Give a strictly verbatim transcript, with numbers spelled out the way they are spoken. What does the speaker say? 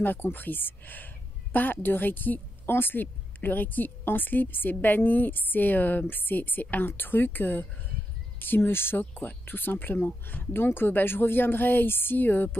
M'as comprise. Pas de Reiki en slip. Le Reiki en slip, c'est banni, c'est euh, c'est un truc euh, qui me choque, quoi, tout simplement. Donc, euh, bah, je reviendrai ici euh,